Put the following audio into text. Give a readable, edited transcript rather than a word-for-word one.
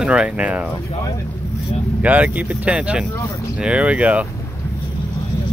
Right now. Gotta keep attention. There we go.